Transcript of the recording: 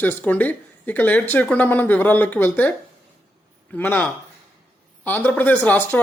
చేసుకోండి. ఇక లేట్ చేయకుండా మనం వివరాల్లోకి వెళ్తే, మన ఆంధ్రప్రదేశ్ రాష్ట్ర